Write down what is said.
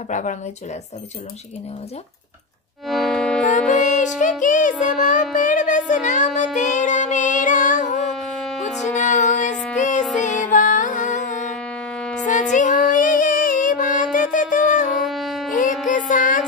তারপর আবার আমাদের চলে আসতে হবে। চলুন শিখে নেওয়া যাক। अब इश्क की ज़बां पर बस नाम तेरा मेरा हो, कुछ ना हो इसके सिवा। सची हो ये बात तो हो एक साथ।